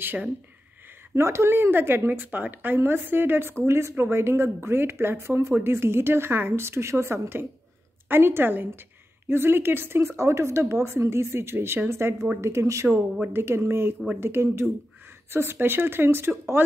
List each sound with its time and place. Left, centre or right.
0.0 s a woman's voice: right
1.1 s a woman's voice: right
3.6 s a woman's voice: right
13.3 s a woman's voice: right